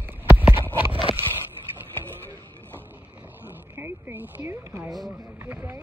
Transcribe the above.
Okay, thank you. Have a good day.